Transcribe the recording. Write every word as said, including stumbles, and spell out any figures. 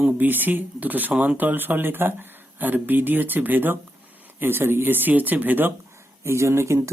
BC দুটো সমান্তরাল সরলরেখা আর বিডি হচ্ছে ভেদক, সরি, এসি হচ্ছে ভেদক। এই জন্য কিন্তু।